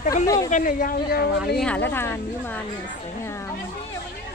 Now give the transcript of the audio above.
แต่ก็ร่วมกันเนี่ยยาว ถวายวิหารทานวิมานเนี่ยสวยงาม